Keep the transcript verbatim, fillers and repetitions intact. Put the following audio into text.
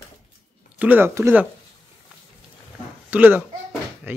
তুলে দাও, তুলে দাও, তুলে দাও।